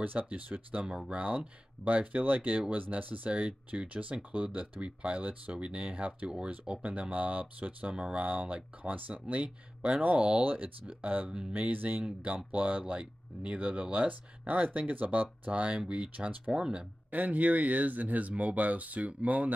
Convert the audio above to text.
Always have to switch them around, but I feel like it was necessary to just include the three pilots so we didn't have to always open them up, switch them around like constantly. But in all, it's amazing Gunpla, like nevertheless. Now I think it's about time we transform them. And here he is in his mobile suit mode.